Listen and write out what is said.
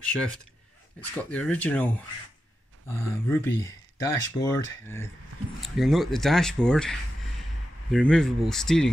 Shift. It's got the original Ruby dashboard. You'll note the dashboard, the removable steering.